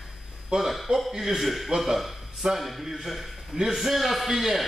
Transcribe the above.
Вот так, оп, и лежи. Вот так. Саня, ближе. Лежи на спине.